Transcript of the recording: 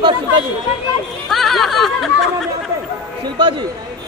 Shilpa ji, Shilpa ji.